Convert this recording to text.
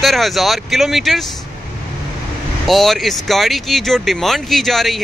70,000 kilometres. और इस गाड़ी की जो डिमांड की जा रही।